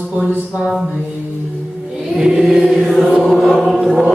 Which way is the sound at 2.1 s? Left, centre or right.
Centre.